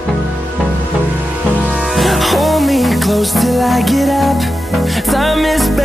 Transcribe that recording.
Hold me close till I get up. Time is.